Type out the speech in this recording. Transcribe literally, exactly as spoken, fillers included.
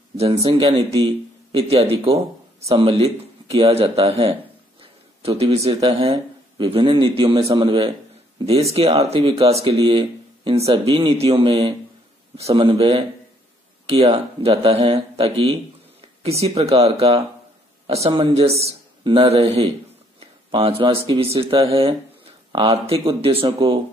जनसंख्या नीति इत्यादि को सम्मिलित किया जाता है। चौथी विशेषता है विभिन्न नीतियों में समन्वय। देश के आर्थिक विकास के लिए इन सभी नीतियों में समन्वय किया जाता है ताकि किसी प्रकार का असमंजस न रहे। पांचवा इसकी विशेषता है आर्थिक उद्देश्यों को।